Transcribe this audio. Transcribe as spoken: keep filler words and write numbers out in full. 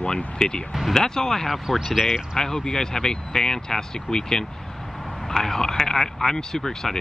One video. That's all I have for today. I hope you guys have a fantastic weekend. I, I, I'm super excited.